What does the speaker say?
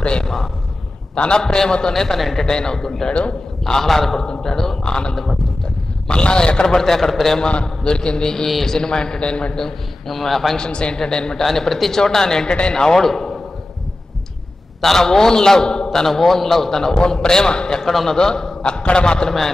ప్రేమ. తన ప్రేమతోనే తను ఎంటర్టైన్ అవుతుంటాడు, ఆహ్లాదపడుతుంటాడు, ఆనందపడుతుంటాడు. మళ్ళా ఎక్కడ పడితే అక్కడ ప్రేమ దొరికింది, ఈ cinema entertainment, functions entertainment అని ప్రతి చోట ఆయన ఎంటర్టైన్ అవడు. తన ఓన్ లవ్, తన ఓన్ లవ్, తన ఓన్ ప్రేమ ఎక్కడ ఉన్నదో అక్కడ మాత్రమే ఆయన.